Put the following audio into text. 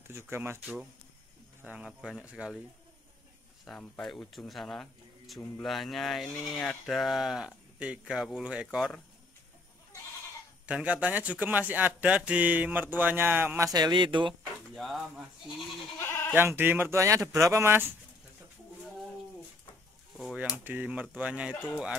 Itu juga Mas Bro, sangat banyak sekali sampai ujung sana. Jumlahnya ini ada 30 ekor. Dan katanya juga masih ada di mertuanya Mas Eli itu. Iya, masih. Yang di mertuanya ada berapa, Mas? Ada 10. Oh, yang di mertuanya itu.